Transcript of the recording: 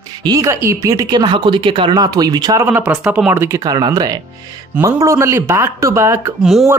ಈಗ ಈ ಪೀಠಿಕೆಯನ್ನು ಹಾಕೋದಕ್ಕೆ ಕಾರಣ ಅಥವಾ ಈ ವಿಚಾರವನ್ನು ಪ್ರಸ್ತಾಪ ಮಾಡೋದಕ್ಕೆ ಕಾರಣ ಅಂದ್ರೆ, ಮಂಗಳೂರಿನಲ್ಲಿ back to back ಮೂವರು.